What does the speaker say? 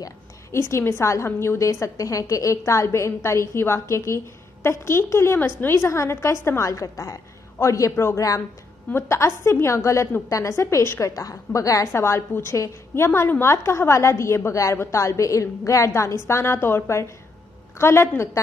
है। इसकी मिसाल हम यूँ दे सकते हैं कि एक तालिब इल्म तारीख़ी वाक़ये की तहकीक के लिए मसनूई ज़हानत का इस्तेमाल करता है और ये प्रोग्राम मुतअस्सिब या गलत नुक्ता नज़र पेश करता है। बग़ैर सवाल पूछे या मालूमात का हवाला दिए बगैर वो तालिब इल्म गैर दानिस्ताना तौर पर गलत नुक्ता।